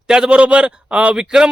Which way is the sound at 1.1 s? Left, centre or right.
Centre.